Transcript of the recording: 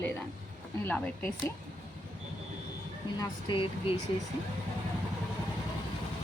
లేదని ఇలా పెట్టేసి ఇలా స్ట్రేట్ గీసేసి.